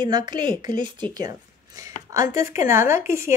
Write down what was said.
Наклеек или стикеров. Antes que nada, quisiera